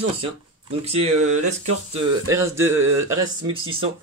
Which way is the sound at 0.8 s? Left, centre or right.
Right.